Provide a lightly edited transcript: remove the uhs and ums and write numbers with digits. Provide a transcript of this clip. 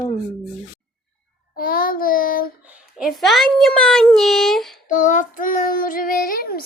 Oğlum. Efendim anne. Dolaptan hamuru verir misin?